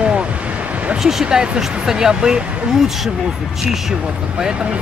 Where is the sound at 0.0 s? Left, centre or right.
Right.